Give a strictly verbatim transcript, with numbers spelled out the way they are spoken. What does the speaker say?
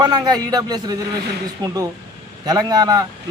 అదనంగా EWS reservation తీసుకుంటూ తెలంగాణలో.